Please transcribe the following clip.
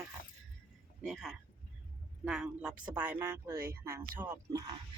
นี่ค่ะ นางหลับสบายมากเลย นางชอบนะคะ